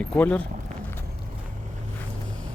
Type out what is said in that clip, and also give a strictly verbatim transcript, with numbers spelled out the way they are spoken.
Колір.